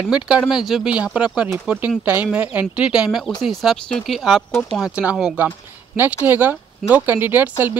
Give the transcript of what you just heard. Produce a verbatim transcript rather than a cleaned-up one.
Admit card में जो भी यहाँ पर आपका रिपोर्टिंग टाइम है, एंट्री टाइम है, उसी हिसाब से कि आपको पहुँचना होगा। नेक्स्ट रहेगा no candidate shall be।